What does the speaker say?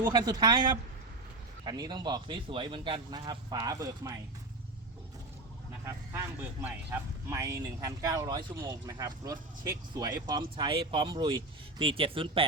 ดูคันสุดท้ายครับ คันนี้ต้องบอกสวยๆเหมือนกันนะครับ ฝาเบิกใหม่ นะครับข้างเบิกใหม่ครับ ไมล์1,900 ชั่วโมงนะครับ รถเช็คสวยพร้อมใช้พร้อมลุย 4708